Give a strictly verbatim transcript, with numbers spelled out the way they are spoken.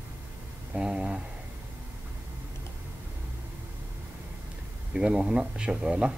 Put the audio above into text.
آه. إذا وهنا شغالة.